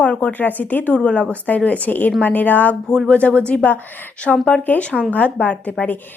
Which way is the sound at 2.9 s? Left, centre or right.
Centre.